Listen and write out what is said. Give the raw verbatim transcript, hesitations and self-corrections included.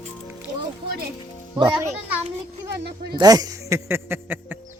ও পড়ে। ও বাহ। এখনো নাম লিখতে পারে না, পড়ে। এই।